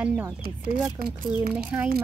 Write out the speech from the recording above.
หนอนผีเสื้อกลางคืนไม่ให้